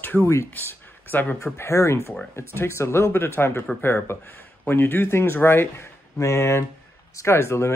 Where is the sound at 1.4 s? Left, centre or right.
Left.